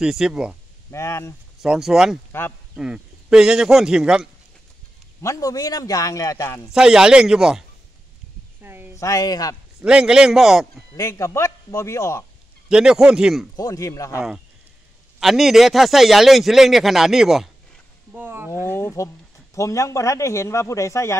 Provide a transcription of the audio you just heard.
40 บ่ แม่น สองสวน ครับ เป็นหยังจะโค่นถิ่มครับ มันบ่มีน้ำยางแหละอาจารย์ ใส่ยาเร่งอยู่บ่ ใส่ ใส่ครับ เร่งก็เร่งบ่ออก เร่งก็เบิด บ่มีออก จนได้โค่นถิ่ม โค่นถิ่มแล้วครับ อันนี้เด้ ถ้าใส่ยาเร่งสิเร่งได้ขนาดนี้บ่ บ่ โอ้ ผมยังบ่ทันได้เห็นว่าผู้ใดใส่ยา